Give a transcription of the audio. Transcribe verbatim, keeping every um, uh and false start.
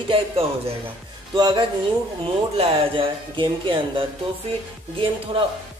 Type का हो जाएगा। तो अगर न्यू मोड लाया जाए गेम के अंदर तो फिर गेम थोड़ा।